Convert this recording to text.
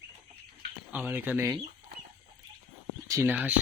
আমার এখানে চীনা হাঁস।